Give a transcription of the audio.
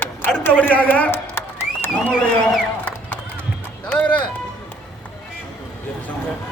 அடுத்தபடியாக நம்மளுடைய தலைவரே.